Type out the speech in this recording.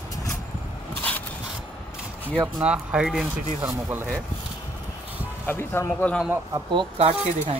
ये अपना high density thermocol है। अभी थर्मोकोल हम आपको काट के दिखाएंगे।